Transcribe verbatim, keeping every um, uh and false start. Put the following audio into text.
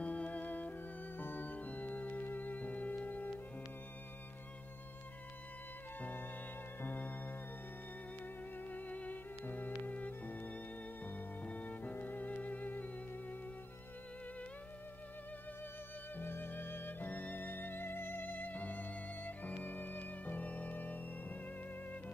(no speech)